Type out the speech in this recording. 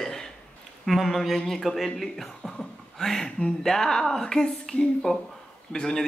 Mamma mia, i miei capelli. No, che schifo. Bisogno di